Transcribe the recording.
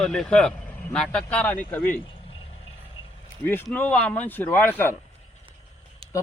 लेखक, नाटककार आणि कवी विष्णू वामन शिरवाडकर.